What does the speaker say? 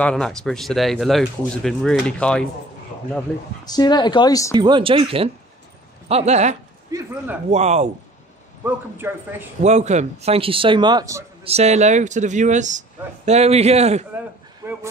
Ballinhack Bridge today. The locals have been really kind. Lovely. See you later, guys. You weren't joking. Up there. Beautiful, isn't it? Wow. Welcome, Joe Fish. Welcome. Thank you so much. Say hello to the viewers. There we go. Hello.